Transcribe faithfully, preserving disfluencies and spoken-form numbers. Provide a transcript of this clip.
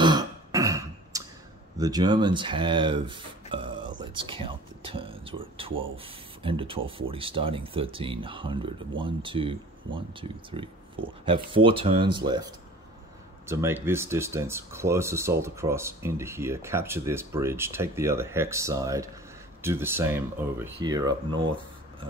The Germans have, uh, let's count the turns. We're at twelve, end of twelve forty, starting thirteen hundred. One, two, one, two, three, four. Have four turns left to make this distance, close assault across into here, capture this bridge, take the other hex side, do the same over here up north.